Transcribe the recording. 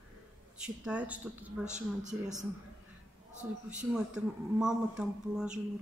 Читает что-то с большим интересом. Судя по всему, это мама там положила.